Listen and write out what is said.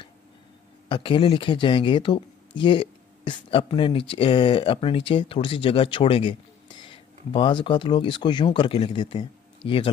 अकेले लिखे जाएंगे तो ये इस अपने नीचे थोड़ी सी जगह छोड़ेंगे। बाज़ औक़ात लोग इसको यूँ करके लिख देते हैं, ये।